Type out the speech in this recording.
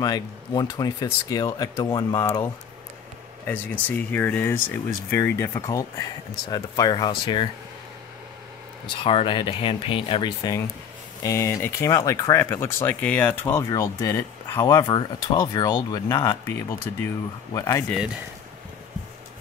My 1/25th scale Ecto-1 model. As you can see, here it is. It was very difficult inside the firehouse here. It was hard. I had to hand paint everything, and it came out like crap. It looks like a 12-year-old did it. However, a 12-year-old would not be able to do what I did.